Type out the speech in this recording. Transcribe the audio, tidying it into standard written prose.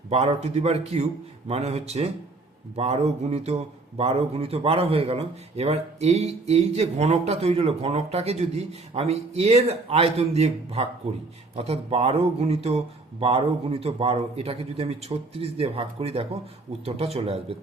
12 to the power cube মানে হচ্ছে 12 গুণিত 12 গুণিত 12 হয়ে গেল। এবার এই যে ঘনকটা তৈরি হলো, ঘনকটাকে যদি আমি এর আয়তন দিয়ে ভাগ করি, অর্থাৎ 12 গুণিত 12 গুণিত 12, এটাকে যদি আমি 36 দিয়ে ভাগ করি, দেখো উত্তরটা চলে আসবে।